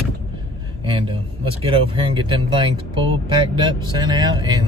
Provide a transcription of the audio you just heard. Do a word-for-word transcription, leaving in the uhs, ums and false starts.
And uh, let's get over here and get them things pulled, packed up, sent out, and